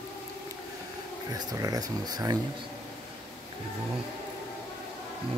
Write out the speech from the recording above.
Restaurar hace unos años. Quedó muy